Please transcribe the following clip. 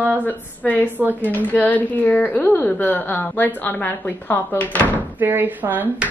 Closet space looking good here. Ooh, the lights automatically pop open. Very fun.